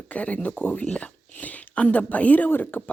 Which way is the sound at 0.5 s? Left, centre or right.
Left.